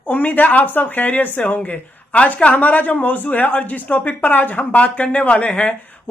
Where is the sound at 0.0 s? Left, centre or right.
Left.